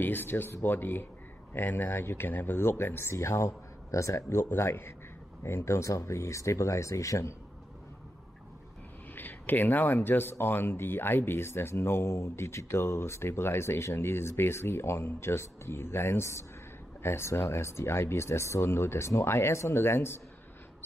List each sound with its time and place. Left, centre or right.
0.0 s speech: left
9.1 s a man's voice: left